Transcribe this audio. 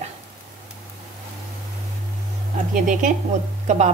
अब ये देखें वो कबाब।